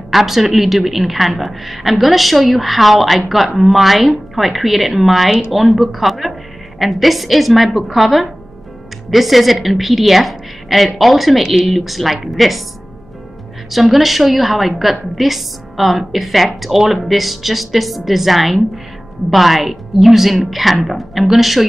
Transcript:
Absolutely do it in Canva. I'm going to show you how I created my own book cover. And this is my book cover. This is it in PDF, and it ultimately looks like this. So I'm going to show you how I got this effect, all of this, just this design, by using Canva. I'm going to show